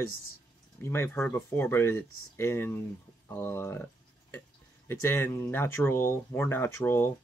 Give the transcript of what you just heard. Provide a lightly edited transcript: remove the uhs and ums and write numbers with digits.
You may have heard before, but it's in natural, more natural.